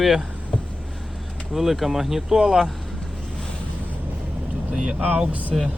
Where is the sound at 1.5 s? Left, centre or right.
Centre.